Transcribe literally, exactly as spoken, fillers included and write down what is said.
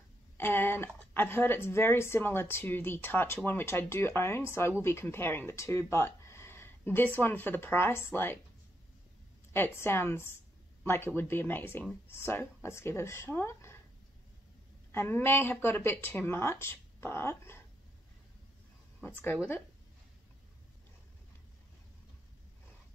And I've heard it's very similar to the Tatcha one, which I do own, so I will be comparing the two, but this one for the price, like, it sounds like it would be amazing. So let's give it a shot. I may have got a bit too much, but let's go with it.